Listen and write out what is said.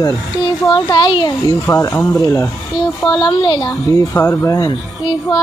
T for tiger. U for umbrella. U for umbrella. V for van. V for.